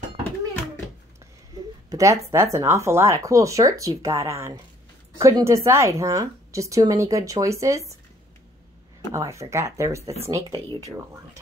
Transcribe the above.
But that's an awful lot of cool shirts you've got on. Couldn't decide, huh? Just too many good choices? Oh, I forgot. There was the snake that you drew a long time.